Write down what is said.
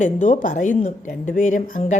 എന്തോ പറയുന്നു. രണ്ടുപേരും.